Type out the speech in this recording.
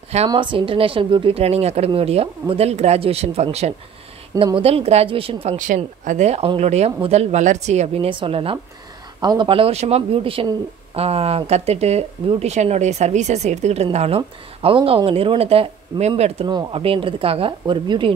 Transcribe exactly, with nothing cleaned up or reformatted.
Hema's international beauty training அகாடமியோடைய முதல் graduation function. இந்த முதல் கிராஜுவேஷன் ஃபங்க்ஷன் அது அவங்களுடைய முதல் வளர்ச்சி அப்படின்னே சொல்லலாம். அவங்க பல வருஷமாக பியூட்டிஷியன் கற்றுட்டு பியூட்டிஷியனுடைய சர்வீசஸ் எடுத்துக்கிட்டு இருந்தாலும் அவங்க அவங்க நிறுவனத்தை மேம்படுத்தணும் அப்படின்றதுக்காக ஒரு பியூட்டி.